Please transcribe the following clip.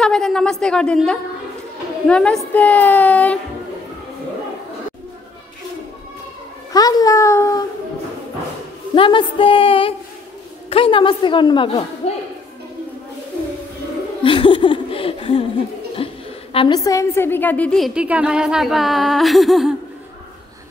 सबैले नमस्ते गरिदिनु त। नमस्ते। हेलो, नमस्ते। खै नमस्ते गर्नुभएको? हाम्रो स्वयंसेविका दिदी टिकामाया थापा।